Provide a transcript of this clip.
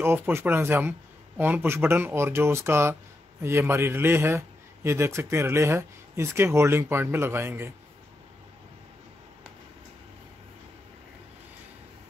Of push button से हम on push button और जो उसका ये हमारी रिले है, ये देख सकते हैं रिले है, इसके होल्डिंग पॉइंट में लगाएंगे।